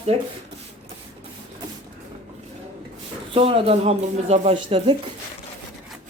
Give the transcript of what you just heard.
Sonradan hamurumuza başladık.